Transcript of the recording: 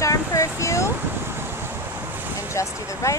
Arm for a few, and just do the right.